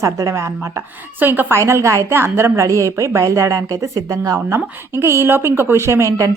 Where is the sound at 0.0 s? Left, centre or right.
Right.